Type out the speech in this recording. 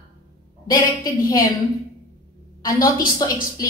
directed him a notice to explain.